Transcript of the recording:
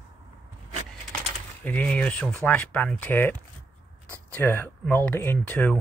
We're going to use some flashband tape to mould it into